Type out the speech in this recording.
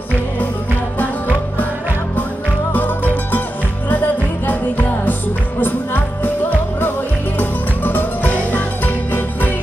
Χέρι, κράτα το παράπονο μου, κράτα την καρδιά σου, ώσπου να έρθει το πρωί. Και να θυμηθείς.